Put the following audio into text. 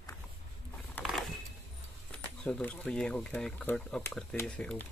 सो दोस्तों ये हो गया एक कट। अब करते हैं इसे ओपन।